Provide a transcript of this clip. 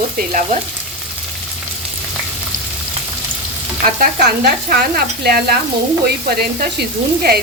तेलावर. आता कांदा छान आपल्याला मऊ होईपर्यंत शिजवून घ्यायचा.